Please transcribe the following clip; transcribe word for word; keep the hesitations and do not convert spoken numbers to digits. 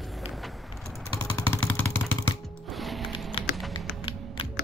(no speech)